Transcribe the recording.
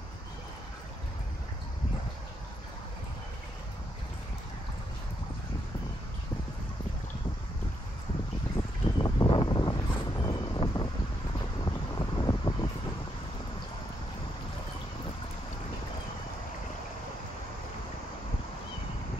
(no speech)